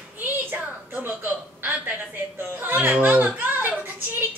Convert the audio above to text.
いいじゃん。ともこ、あんたが先頭。ほら、ともこ。でも立ち入り。